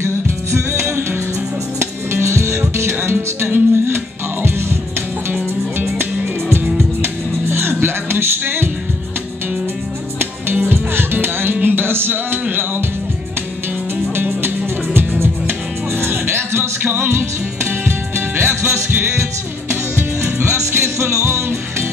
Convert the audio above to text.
Gefühl keimt in mir auf. Bleib nicht stehen, nein, besser lauf. Etwas kommt, etwas geht, was geht verloren?